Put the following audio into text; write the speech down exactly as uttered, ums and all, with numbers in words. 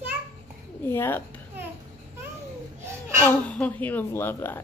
Yep. Oh, he would love that.